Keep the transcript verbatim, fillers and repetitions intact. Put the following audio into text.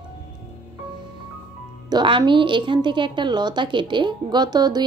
তো আমি এখান থেকে একটা লতা কেটে গত দুই